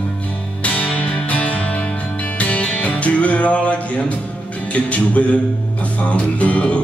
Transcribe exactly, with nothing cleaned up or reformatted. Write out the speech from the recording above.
I'd do it all again to get to where I found love.